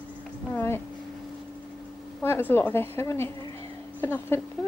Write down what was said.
Alright. Well, that was a lot of effort, wasn't it? For nothing.